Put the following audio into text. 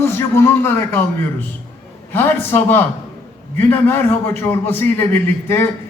Yalnızca bununla da kalmıyoruz. Her sabah güne merhaba çorbası ile birlikte.